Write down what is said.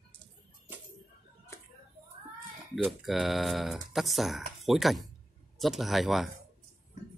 Được tác giả phối cảnh rất là hài hòa.